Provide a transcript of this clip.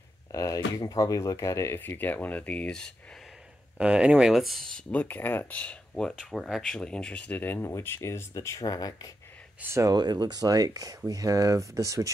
You can probably look at it if you get one of these. Anyway, let's look at what we're actually interested in, which is the track. So it looks like we have the switch.